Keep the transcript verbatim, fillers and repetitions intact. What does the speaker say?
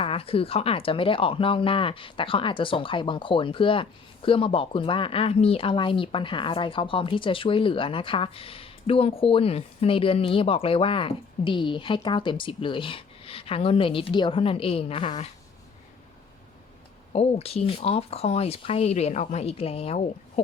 คือเขาอาจจะไม่ได้ออกนอกหน้า แต่เขาอาจจะส่งใครบางคนเพื่อเพื่อมาบอกคุณว่าอ่ะมีอะไรมีปัญหาอะไรเขาพร้อมที่จะช่วยเหลือนะคะ ดวงคุณในเดือนนี้บอกเลยว่าดีให้ เก้า เต็ม สิบ เลย หาเงินเหนื่อยนิดเดียวเท่านั้นเองนะคะ โอ้ King of Coins ไพ่เหรียญออกมาอีกแล้ว